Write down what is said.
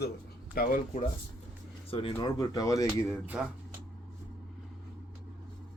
Towel ಕೂಡ. So ನೀವು ನೋಡ್ಬೋದು ಟವಲ್ ಹೇಗಿದೆ ಅಂತ.